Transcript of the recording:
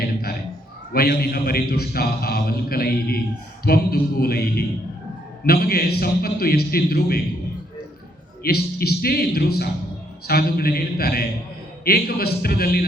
ಹೇಳ್ತಾರೆ, ವಯಮಿಹ ಪರಿತುಷ್ಟಾಹ ವಲ್ಕಲೈಹಿ ತ್ವಂ ದುಕೂಲೈಹಿ. ನಮಗೆ ಸಂಪತ್ತು ಎಷ್ಟಿದ್ರೂ ಬೇಕು, ಇಷ್ಟೇ ಇದ್ರೂ ಸಾಕು. ಸಾಧುಗಳು ಹೇಳ್ತಾರೆ, ಏಕವಸ್ತ್ರದಲ್ಲಿ.